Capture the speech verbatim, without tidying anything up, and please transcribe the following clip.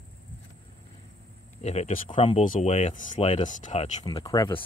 If it just crumbles away at the slightest touch from the crevice.